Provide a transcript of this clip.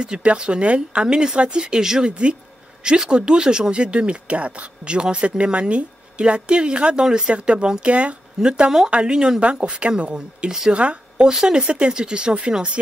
Du personnel administratif et juridique jusqu'au 12 janvier 2004. Durant cette même année, il atterrira dans le secteur bancaire, notamment à l'Union Bank of Cameroon. Il sera au sein de cette institution financière.